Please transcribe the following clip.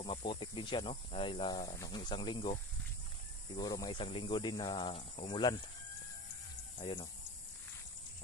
Maputik din siya, no? Dahil nung isang linggo, siguro mga isang linggo din na umulan. Ayun, no.